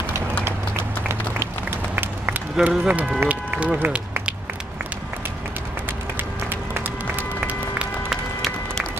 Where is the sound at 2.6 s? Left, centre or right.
Right.